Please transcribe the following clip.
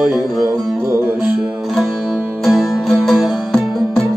Bayramlaşalım.